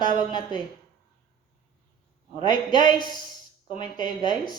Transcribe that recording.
Tawag na to eh. Alright guys, comment kayo guys.